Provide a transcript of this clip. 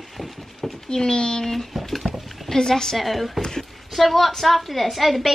You mean Possessor. So what's after this? Oh, the